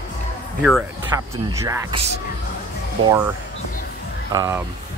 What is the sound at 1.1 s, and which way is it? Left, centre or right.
Speech, centre.